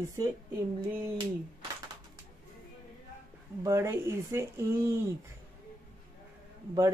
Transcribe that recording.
से इमली, बड़े ई से ईख। बड़े।